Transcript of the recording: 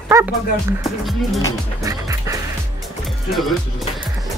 В багажник привезли. Что ты говоришь?